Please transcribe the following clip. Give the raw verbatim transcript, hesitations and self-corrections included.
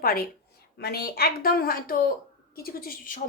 পারে, মানে একদম হয়তো কিছু কিছু।